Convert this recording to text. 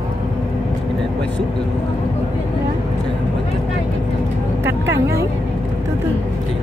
Cái này quay suốt được luôn. Cắt cảnh anh. Từ từ.